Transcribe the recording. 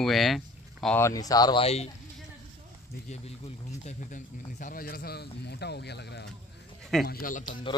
हुए हैं। और निसार भाई देखिए बिल्कुल घूमते फिरते, निसार भाई जरा सा मोटा हो गया लग रहा है माशाअल्लाह, तंदुरुस्त।